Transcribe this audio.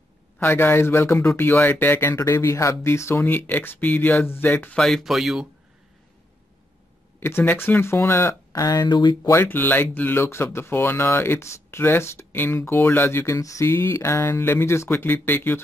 Hi guys, welcome to TOI Tech, and today we have the Sony Xperia Z5 for you. It's an excellent phone and we quite like the looks of the phone. It's dressed in gold as you can see, and let me just quickly take you